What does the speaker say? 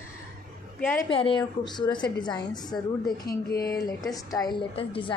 प्यारे प्यारे और खूबसूरत से डिज़ाइन ज़रूर देखेंगे, latest style, latest design.